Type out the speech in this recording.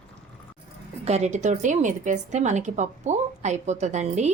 గరిటెతోటి మెదిపేస్తే మనకి పప్పు అయిపోతుందండి.